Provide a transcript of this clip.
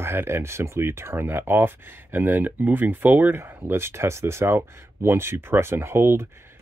Go ahead and simply turn that off. And then moving forward, let's test this out. Once you press and hold,